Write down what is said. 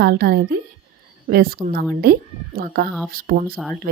Salt అనేది వేసుకుందామండి. ఒక half spoon salt.